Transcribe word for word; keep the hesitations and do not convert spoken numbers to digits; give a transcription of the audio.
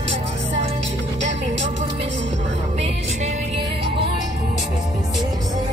That mean no permission. Missionary getting boring.